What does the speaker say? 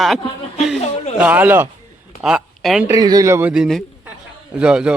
હાલો, આ એન્ટ્રી જોઈ લો બધીની. જો જો.